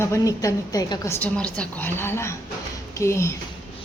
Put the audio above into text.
आपण निघता निघता एका कस्टमरचा कॉल आला की.